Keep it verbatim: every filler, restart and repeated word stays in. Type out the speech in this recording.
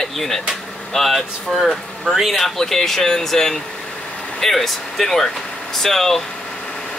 Unit. Uh, it's for marine applications, and anyways, didn't work. So.